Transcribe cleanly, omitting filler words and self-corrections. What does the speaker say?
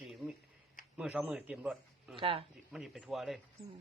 สิมีมื้อสองมื้อเตรียมรถ ค่ะ มันสิไปทัวร์เลย